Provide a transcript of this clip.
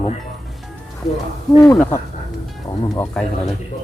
ลม นู่นนะครับ ออกนู่นออกไกลขนาดเลย